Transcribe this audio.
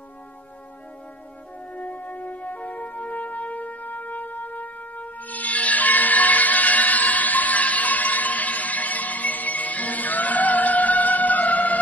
(no speech)